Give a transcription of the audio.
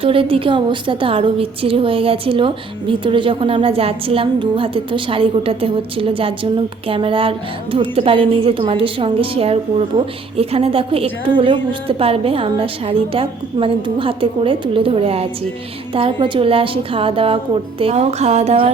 ভিতরের দিকে অবস্থা তো আরও বিচ্ছিরি হয়ে গেছিলো। ভিতরে যখন আমরা যাচ্ছিলাম দু হাতে তো শাড়ি গোটাতে হচ্ছিলো, যার জন্য ক্যামেরা আর ধরতে পারিনি যে তোমাদের সঙ্গে শেয়ার করব। এখানে দেখো একটু হলেও বুঝতে পারবে আমরা শাড়িটা মানে দু হাতে করে তুলে ধরে আছি। তারপর চলে আসি খাওয়া দাওয়া করতে। তাও খাওয়া দাওয়ার।